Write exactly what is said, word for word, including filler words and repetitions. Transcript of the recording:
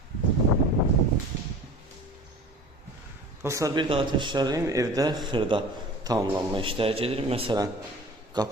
Dostlar, bir daha təkrarlayım, evdə xırda tamamlanma işləri gedir. Məsələn, qapı.